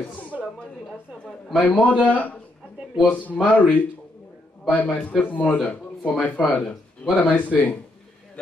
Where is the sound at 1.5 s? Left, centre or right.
Left.